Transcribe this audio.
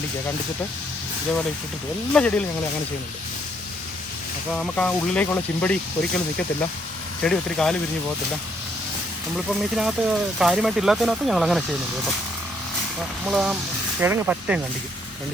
കണ്ടിച്ചിട്ട് ഇതേപോലെ ഇട്ടിട്ട് എല്ലാ ചെടിയിലും ഞങ്ങൾ അങ്ങനെ ചെയ്യുന്നുണ്ട്. അപ്പോൾ നമുക്ക് ആ ഉള്ളിലേക്കുള്ള ചിമ്പടി ഒരിക്കലും നിൽക്കത്തില്ല, ചെടി ഒത്തിരി കാല് പിരിഞ്ഞ് പോകത്തില്ല. നമ്മളിപ്പം ഇതിനകത്ത് കാര്യമായിട്ടില്ലാത്തതിനകത്ത് ഞങ്ങളങ്ങനെ ചെയ്യുന്നുണ്ട് കേട്ടോ. അപ്പോൾ നമ്മൾ ആ കിഴങ്ങ് പറ്റേം കണ്ടിക്കും.